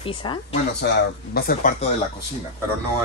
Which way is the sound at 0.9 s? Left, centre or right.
Left.